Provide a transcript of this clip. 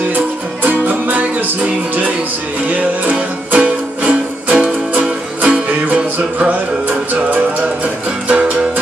A magazine daisy, yeah. He was a private eye.